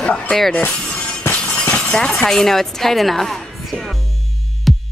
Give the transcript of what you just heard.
There it is. That's how you know it's tight enough.